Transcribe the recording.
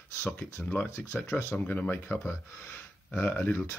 sockets and lights, etc. So I'm going to make up a little